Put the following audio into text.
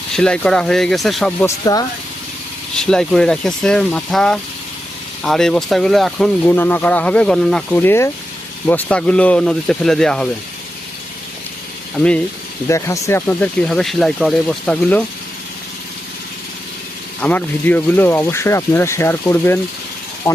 সেলাই করা হয়ে গেছে, সব বস্তা সেলাই করে রেখেছে মাথা। আর এই বস্তাগুলো এখন গণনা করা হবে, গণনা করে বস্তাগুলো নদীতে ফেলে দেওয়া হবে। আমি দেখাচ্ছি আপনাদের কিভাবে সেলাই করে বস্তাগুলো। আমার ভিডিওগুলো অবশ্যই আপনারা শেয়ার করবেন।